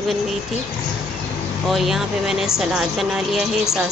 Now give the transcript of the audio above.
बन गई थी। और यहाँ पे मैंने सलाद बना लिया है, साथ।